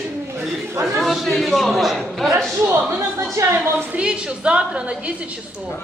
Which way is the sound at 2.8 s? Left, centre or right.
Right.